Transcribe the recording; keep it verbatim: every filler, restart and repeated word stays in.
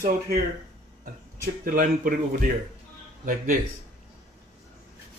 Out here and chip the lime and put it over there, like this.